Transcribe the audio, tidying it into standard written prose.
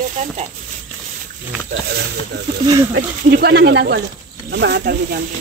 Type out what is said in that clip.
Juga nang enak lho. Mbak atau jambu.